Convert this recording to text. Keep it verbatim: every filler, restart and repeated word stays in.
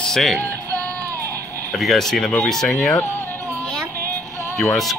Sing. Have you guys seen the movie Sing yet? Yep. Do you want to